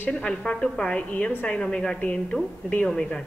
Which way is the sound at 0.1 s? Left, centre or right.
Centre.